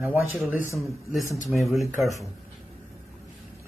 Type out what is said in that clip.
I want you to listen to me really careful.